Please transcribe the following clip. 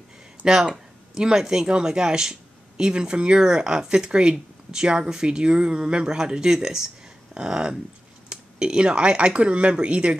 Now, you might think, oh my gosh, even from your fifth grade geography, do you even remember how to do this? You know, I couldn't remember either.